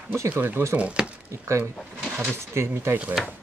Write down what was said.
もしそれどうしても一回外してみたいとか。